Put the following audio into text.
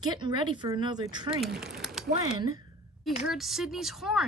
Getting ready for another train when she heard Sydney's horn.